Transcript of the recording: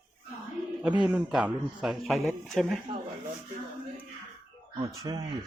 เอ้ยไม่ใช่รุ่นเก่ารุ่นไซส์เล็กใช่ไหม อ๋อใช่